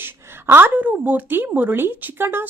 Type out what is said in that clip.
Anur Murthy, Murali, Chikkanna.